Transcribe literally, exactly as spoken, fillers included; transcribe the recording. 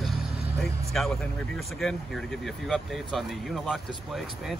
Hey, Scott with Henry Bierce again, here to give you a few updates on the Unilock display expansion.